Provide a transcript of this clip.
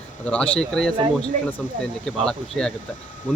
ಅದು ರಾಜಶೇಖರಯ್ಯ ಸಮೂಹ ಶಿಕ್ಷಣ ಸಂಸ್ಥೆ ಅನ್ನಲಿಕ್ಕೆ ಬಹಳ ಖುಷಿಯಾಗುತ್ತೆ.